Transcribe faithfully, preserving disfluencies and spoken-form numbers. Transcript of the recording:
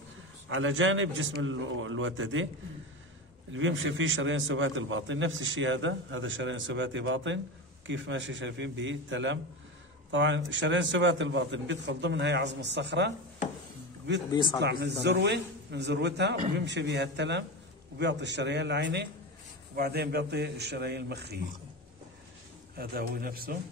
على جانب جسم الوتدي اللي بيمشي فيه شريان سباتي الباطن. نفس الشيء هذا، هذا شريان سباتي باطن كيف ماشي، شايفين بتلم. طبعا شريان سباتي الباطن بيدخل ضمن هي عظم الصخرة، بيطلع من الذروة، من ذروتها، وبيمشي بها التلم وبيعطي الشريان العيني، وبعدين بيعطي الشرايين المخية. هذا هو نفسه.